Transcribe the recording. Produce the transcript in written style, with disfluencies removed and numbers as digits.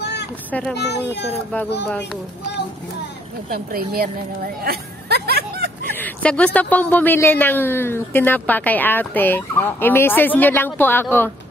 Sarap mo, sarap, bagong-bago. Yung pang premiere na naman. Sa gusto pong bumili ng tinapa kay ate, i-message nyo lang po ako.